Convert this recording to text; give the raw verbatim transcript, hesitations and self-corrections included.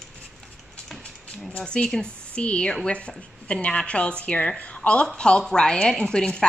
There we go. So you can see with the naturals here, all of Pulp Riot, including